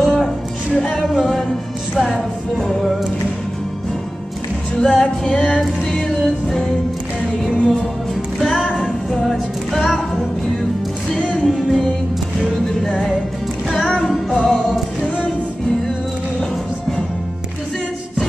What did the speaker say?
Sure I run, slide before, till I can't feel a thing anymore. My thoughts are abusing me through the night. I'm all confused, 'cause it's